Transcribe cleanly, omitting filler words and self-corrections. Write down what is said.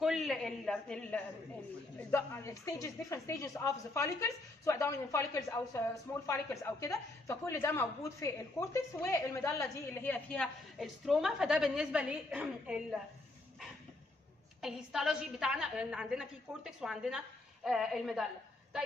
كل ال stages، different stages of the follicles، سواء dominant follicles أو small follicles أو كده. فكل ده موجود في ال cortex، وال medulla دي اللي هي فيها ال stroma. فده بالنسبة لل histology بتاعنا، ان عندنا في cortex وعندنا ال medulla. طيب.